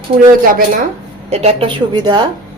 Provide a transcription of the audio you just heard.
পুড়েও যাবে না, এটা একটা সুবিধা।